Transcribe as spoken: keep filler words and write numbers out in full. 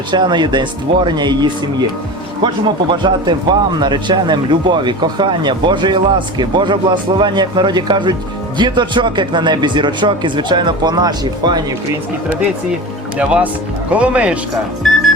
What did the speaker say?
Нареченої, день створення її сім'ї. Хочемо побажати вам, нареченим, любові, кохання, Божої ласки, Божого благословення, як в народі кажуть, діточок, як на небі зірочок, і, звичайно, по нашій файній українській традиції для вас коломиєчка.